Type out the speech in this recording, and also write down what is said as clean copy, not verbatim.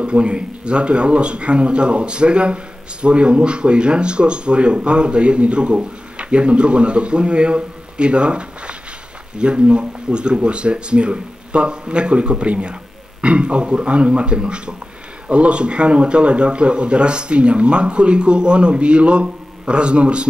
Nadopunjuje. Zato je Allah subhanahu wa ta'ala od svega stvorio muško i žensko, stvorio par da jedno drugo nadopunjuje i da jedno uz drugo se smiruje. Pa nekoliko primjera. A u Kur'anu imate mnoštvo. Allah subhanahu wa ta'ala je dakle od rastinja, makoliko ono bilo raznovrsno.